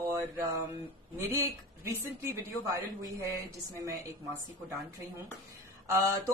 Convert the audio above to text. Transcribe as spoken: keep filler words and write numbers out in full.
और um, मेरी एक recently video viral हुई है जिसमें मैं एक मासी को डांट रही हूँ। uh, तो।